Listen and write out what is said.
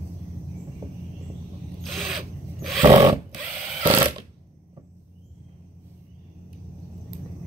(no speech)